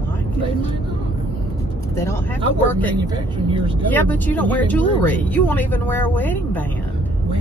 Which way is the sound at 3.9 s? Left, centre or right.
Centre.